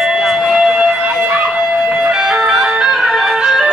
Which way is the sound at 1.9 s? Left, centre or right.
Centre.